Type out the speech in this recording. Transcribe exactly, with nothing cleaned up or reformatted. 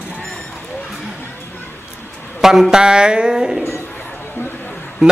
ប៉ុន្តែ។